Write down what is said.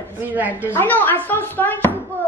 I mean, like, I know, I saw Stormtrooper.